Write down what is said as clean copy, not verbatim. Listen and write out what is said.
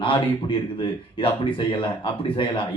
நாடு இப்படி இருக்குது, இது அப்படி செய்யலை அப்படி செய்யலை.